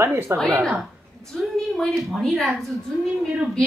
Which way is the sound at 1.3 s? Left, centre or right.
Centre.